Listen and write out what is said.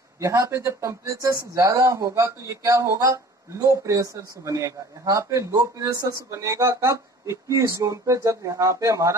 यहाँ पे जब टेम्परेचर ज्यादा होगा तो ये क्या होगा, लो प्रेशर से बनेगा। यहाँ पे लो प्रेशर से बनेगा कब, 21 जून पे, जब यहाँ पे हमारा।